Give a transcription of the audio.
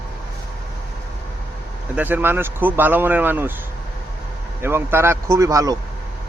এদেশের মানুষ খুব ভালো মনের মানুষ এবং তারা খুবই ভালো।